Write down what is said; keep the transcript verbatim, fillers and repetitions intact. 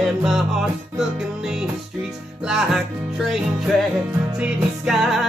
My heart stuck in these streets like a train track. City sky.